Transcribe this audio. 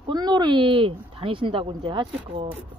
꽃놀이 다니신다고 이제 하실 거.